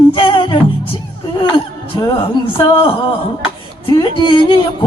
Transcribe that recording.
죄를 지극정성 드리니.